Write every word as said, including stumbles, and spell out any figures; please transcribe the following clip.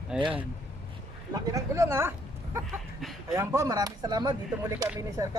Ayan. Laki ng gulong ha. Ayan po, maraming salamat. Dito muli kami ni Sir.